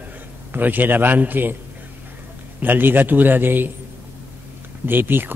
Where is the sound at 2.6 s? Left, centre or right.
Right.